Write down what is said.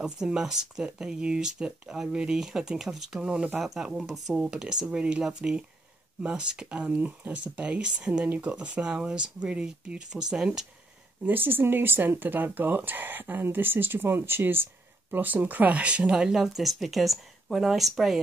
Of the musk that they use that I think I've gone on about that one before, but it's a really lovely musk as the base. And then you've got the flowers, really beautiful scent. And this is a new scent that I've got, and this is Givenchy's Blossom Crush. And I love this because when I spray